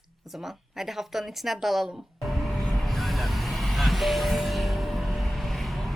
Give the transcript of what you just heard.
O zaman hadi haftanın içine dalalım. Ne alaka? Ha.